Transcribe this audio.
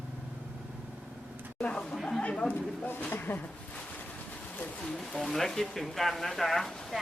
ผมและคิดถึงกันนะจ๊ะ